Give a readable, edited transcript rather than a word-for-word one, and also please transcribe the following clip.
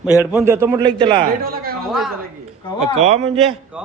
मग हेडफोन देतो म्हटलं की त्याला. कवा म्हणजे?